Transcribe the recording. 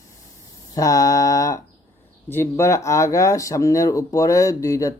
সা, জিহ্বার আগা সামনের উপরে দুই দাঁত।